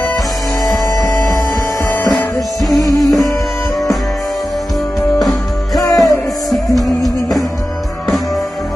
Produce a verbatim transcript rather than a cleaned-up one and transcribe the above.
Кажи, кой си ти?